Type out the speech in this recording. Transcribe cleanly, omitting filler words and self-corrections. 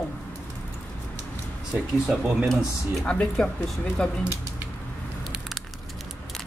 Esse aqui sabor melancia. Abre aqui, ó. Deixa eu ver, tô abrindo.